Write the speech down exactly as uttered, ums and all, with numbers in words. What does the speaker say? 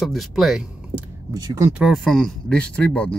Display, which you control from these three buttons.